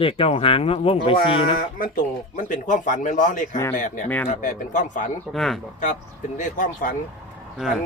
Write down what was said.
เลขเก้าหางเนาะวงไป เพราะว่า สี่เนาะ มันตรงมันเป็นความฝันแม่นบ่เลข58เนี่ย แม่น 58เป็นความฝัน ครับเป็นเลขความฝัน อ่า